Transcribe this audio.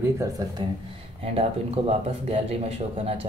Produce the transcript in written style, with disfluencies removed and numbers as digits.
भी कर सकते हैं। एंड आप इनको वापस गैलरी में शो करना चाहते।